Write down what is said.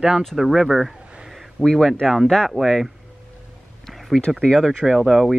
Down to the river, we went down that way. If we took the other trail though,